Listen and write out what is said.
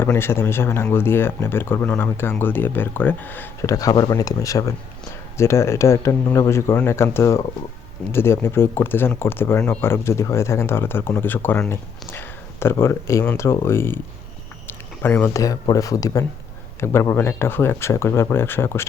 পানির সাথে মেশাবেন, আঙ্গুল দিয়ে আপনি বের করবেন, অনামিকা আঙ্গুল দিয়ে বের করে সেটা খাবার পানিতে মেশাবেন। এটা একটা নোংরা বশীকরণ, একান্ত যদি আপনি প্রয়োগ করতে চান করতে পারেন, অপারগ যদি হয়ে থাকেন তাহলে তার কোনো কিছু করার নেই। তারপর এই মন্ত্র ওই পানির মধ্যে পড়ে ফু দিবেন, একবার পড়বেন একটা ফু, 121 বার পরে 121।